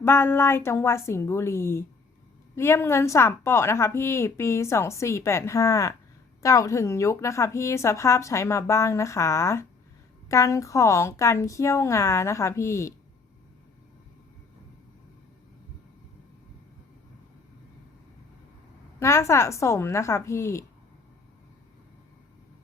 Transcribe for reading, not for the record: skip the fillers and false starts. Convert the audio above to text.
บ้านไร่จังหวัดสิงห์บุรี เลี่ยมเงิน3เปาะนะคะพี่ปี2485เก่าถึงยุคนะคะพี่สภาพใช้มาบ้างนะคะ กันของกันเขี้ยวงานะคะพี่ น่าสะสมนะคะพี่